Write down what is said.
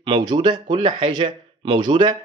موجودة، كل حاجة موجودة.